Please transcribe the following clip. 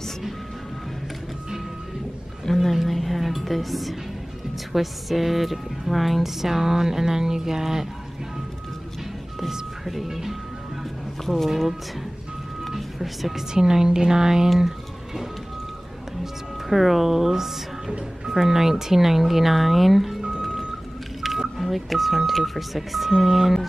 And then they have this twisted rhinestone, and then you get this pretty gold for $16.99. There's pearls for $19.99. I like this one too for $16.